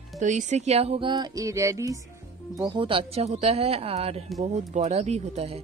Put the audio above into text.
तो इससे क्या होगा, ये रेडिश बहुत अच्छा होता है और बहुत बड़ा भी होता है।